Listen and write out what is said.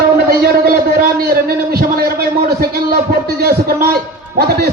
Round 1000 అడుగుల దూరాన్ని 2 నిమిషముల 23 సెకండ్లో పూర్తి చేసుకున్నాయి. మొదటి.